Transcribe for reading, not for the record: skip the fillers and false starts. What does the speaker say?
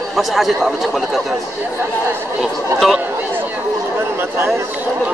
برشا حاجات عملت قبل 14.